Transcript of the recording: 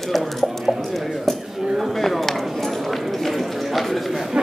Yeah. We'll pay it all out.